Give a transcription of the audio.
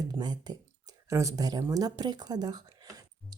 Предмети. Розберемо на прикладах.